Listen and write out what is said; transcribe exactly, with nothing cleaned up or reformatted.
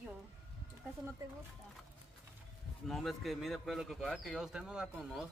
Yo, ¿acaso no te gusta? No, es que mire, pues lo que pasa es que yo a usted no la conozco.